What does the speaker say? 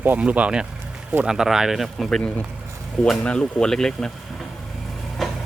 คว่ำหรือเปล่าเนี่ยโคตรอันตรายเลยเนี่ยมันเป็นควนนะลูกควนเล็กๆนะ